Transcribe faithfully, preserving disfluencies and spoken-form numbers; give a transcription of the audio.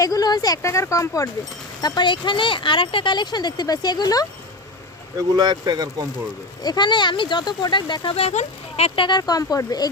এগুলো হচ্ছে এক টাকার কম পড়বে। তারপর এখানে আর একটা কালেকশন দেখতে পাচ্ছি, এগুলো এগুলো এক টাকার কম পড়বে। এখানে আমি যত প্রোডাক্ট দেখাবো এখন এক টাকার কম পড়বে।